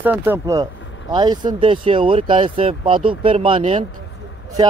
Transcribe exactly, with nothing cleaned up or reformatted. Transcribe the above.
Se întâmplă? Aici sunt deșeuri care se aduc permanent, se